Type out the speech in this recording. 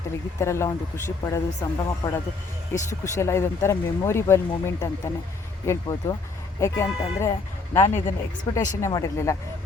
ಈ ಥರ ಎಲ್ಲ ಒಂದು ಖುಷಿ ಪಡೋದು, ಸಂಭ್ರಮ ಪಡೋದು ಎಷ್ಟು ಖುಷಿಯಲ್ಲ. ಇದೊಂಥರ ಮೆಮೊರಿಬಲ್ ಮೂಮೆಂಟ್ ಅಂತಲೇ ಹೇಳ್ಬೋದು. ಏಕೆ ಅಂತಂದರೆ ನಾನು ಇದನ್ನು ಎಕ್ಸ್ಪೆಕ್ಟೇಷನ್ನೇ ಮಾಡಿರಲಿಲ್ಲ.